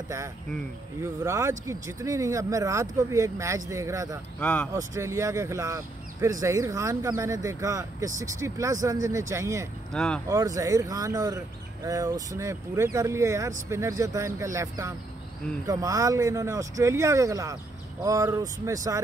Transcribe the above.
है। युवराज की जितनी नहीं, अब मैं रात को भी एक मैच देख रहा था ऑस्ट्रेलिया के खिलाफ, फिर जहीर खान का मैंने देखा कि 60+ रन इन्हें चाहिए और जहीर खान और उसने पूरे कर लिए यार। स्पिनर जो था इनका लेफ्ट आर्म, कमाल इन्होंने ऑस्ट्रेलिया के खिलाफ, और उसमें सारे।